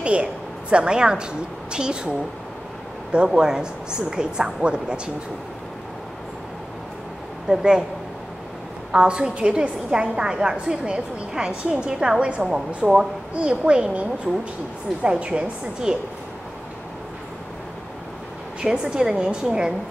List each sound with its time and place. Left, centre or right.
0.0 s a woman's voice: right
3.3 s a woman's voice: centre
7.4 s a woman's voice: centre
8.9 s a woman's voice: centre
18.6 s a woman's voice: centre